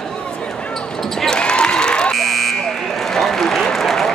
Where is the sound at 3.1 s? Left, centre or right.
Centre.